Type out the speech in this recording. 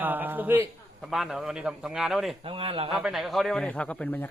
ลูกพี่ ทำบ้านเหรอวันนี้ทำงานนะวันนี้ ทำงานเหรอครับ ทำไปไหนกับเขาเดียววันนี้ นี่ครับก็เป็นบรรยากาศ